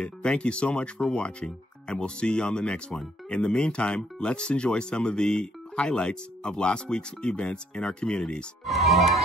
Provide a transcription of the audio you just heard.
Thank you so much for watching, and we'll see you on the next one. In the meantime, let's enjoy some of the highlights of last week's events in our communities.